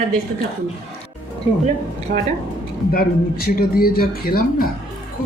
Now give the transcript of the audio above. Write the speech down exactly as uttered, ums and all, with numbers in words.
দেখতে থাকুন। ঠিক হলো খাওয়াটা? দারুণ। উচ্ছেটা দিয়ে যা খেলাম না, খুব।